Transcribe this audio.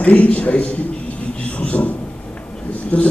Crítica a esse tipo de discussão. Então, você